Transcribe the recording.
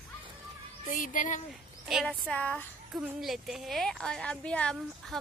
तो इधर हम थोड़ा सा घूम लेते हैं और अभी हम।